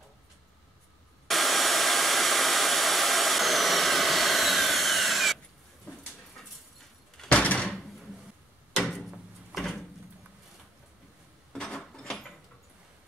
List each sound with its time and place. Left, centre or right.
1.2 s hair dryer: centre
7.2 s door: left
9.5 s door: centre
11.5 s a sound: centre